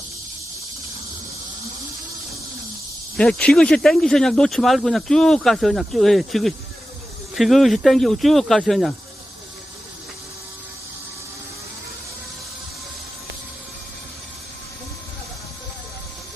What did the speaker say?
그냥 지그시 땡기셔 그냥 놓지 말고 그냥 쭉 가셔 그냥 쭉, 예, 지그시 땡기고 쭉 가셔 그냥.